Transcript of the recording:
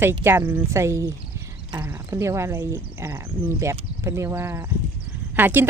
ส่จันใส่ เพิ่นเรียกว่าอะไร มีแบบเพิ่นเรียกว่า หาจินต